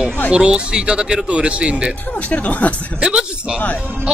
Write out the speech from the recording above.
フォローしていただけると嬉しいんで。多分してると思います。え、マジですか？はい。あ、